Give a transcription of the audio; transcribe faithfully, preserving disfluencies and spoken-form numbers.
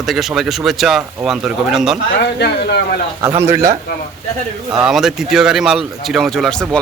থেকে সবাইকে শুভেচ্ছা ও আন্তরিক অভিনন্দন। আলহামদুলিল্লাহ, আমাদের তৃতীয় গাড়ি মাল চিটাগংয়ে চলে আসছে।